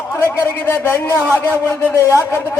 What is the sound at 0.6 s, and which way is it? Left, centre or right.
A man's voice, left.